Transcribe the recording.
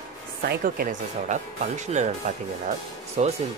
சைக்கோகினசிஸோட function என்னென்னு பார்த்தீங்கன்னா, source.